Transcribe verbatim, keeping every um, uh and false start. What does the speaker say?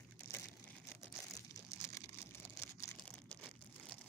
(no speech)